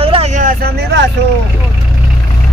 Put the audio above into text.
Gracias, amigazo.